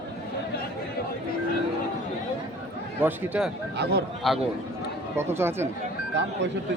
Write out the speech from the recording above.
বয়স কিটার? আগর। আগর। কত চাচ্ছেন? দাম 65।